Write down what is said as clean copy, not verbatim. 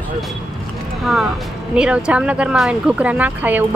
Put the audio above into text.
હા, નીરવ જામનગરમાં આવે ને ઘૂઘરા ના ખાય એવું.